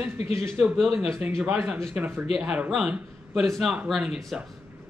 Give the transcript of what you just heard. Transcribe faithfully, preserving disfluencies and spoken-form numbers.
Because you're still building those things. Your body's not just gonna forget how to run, but it's not running itself.